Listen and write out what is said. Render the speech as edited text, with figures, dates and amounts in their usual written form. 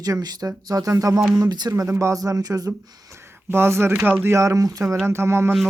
İşte. Zaten tamamını bitirmedim. Bazılarını çözdüm. Bazıları kaldı. Yarın muhtemelen tamamen.